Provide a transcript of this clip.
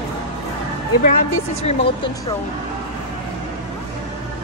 Abraham, this is remote control.